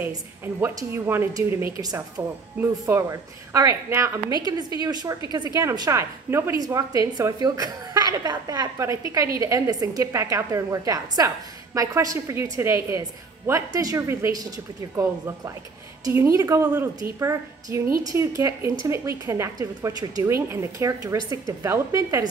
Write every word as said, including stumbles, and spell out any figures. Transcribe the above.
And what do you want to do to make yourself for, move forward? All right, now I'm making this video short because, again, I'm shy. Nobody's walked in, so I feel glad about that, but I think I need to end this and get back out there and work out. So my question for you today is, what does your relationship with your goal look like? Do you need to go a little deeper? Do you need to get intimately connected with what you're doing and the characteristic development that is